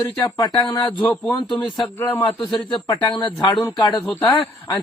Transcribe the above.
पटांगणात झोपून तुम्ही सगळं मातोश्रीचं पटांगणात झाडून काढत होता आणि.